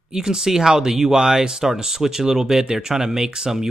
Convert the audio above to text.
You can see how the UI is starting to switch a little bit. They're trying to make some